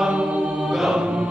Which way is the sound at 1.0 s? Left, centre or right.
Right.